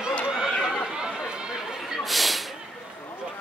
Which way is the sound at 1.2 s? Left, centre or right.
Right.